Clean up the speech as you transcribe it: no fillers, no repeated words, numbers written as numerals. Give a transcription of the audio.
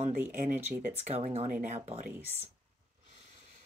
The energy that's going on in our bodies.